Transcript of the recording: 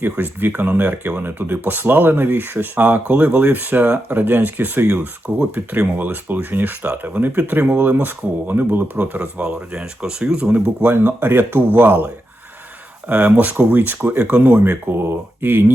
Якихось дві канонерки вони туди послали навіщось. А коли валився Радянський Союз, кого підтримували Сполучені Штати? Вони підтримували Москву, вони були проти розвалу Радянського Союзу, вони буквально рятували московицьку економіку і.